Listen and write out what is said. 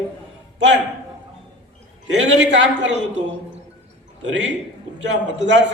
पण ते जरी काम करत होतो तरी तुमच्या मतदार.